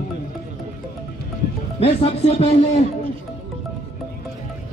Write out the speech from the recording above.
मैं सबसे पहले।